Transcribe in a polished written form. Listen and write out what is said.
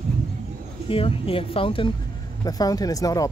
Here, fountain. The fountain is not up.